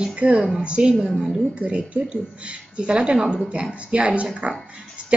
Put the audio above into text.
Jika masih memandu kereta tu. Okay, kalau tengok buku teks, dia ada cakap setiap